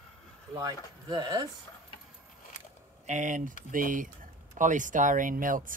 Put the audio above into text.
Like this, and the polystyrene melts